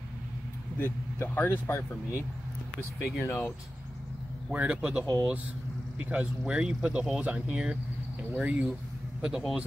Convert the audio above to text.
The hardest part for me was figuring out where to put the holes, because where you put the holes on here and where you put the holes